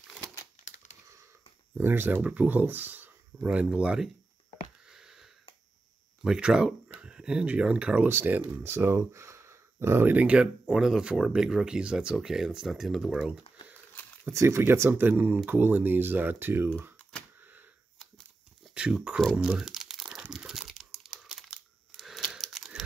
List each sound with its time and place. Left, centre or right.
1.8 s speech: right
4.9 s a sound: centre
6.2 s speech: centre
8.1 s speech: right
10.1 s speech: centre
14.2 s speech: right
18.8 s speech: centre
19.3 s crumpling: centre
21.9 s tearing: centre